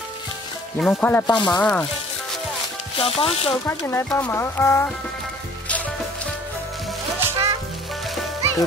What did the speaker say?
你们快来帮忙啊！小帮手，快点来帮忙啊！